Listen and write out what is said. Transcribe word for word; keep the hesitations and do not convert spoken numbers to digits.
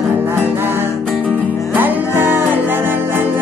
La la la la la la la.